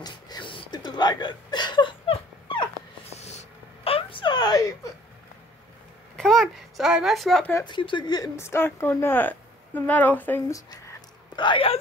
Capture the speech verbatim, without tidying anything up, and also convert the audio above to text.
Get the back up. I'm sorry, but come on. Sorry, my sweatpants keeps getting stuck on that the metal things. But I got.